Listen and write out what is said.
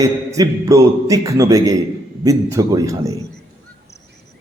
তীব্র তীক্ষ্ণ বেগে বিদ্ধ করি হানে।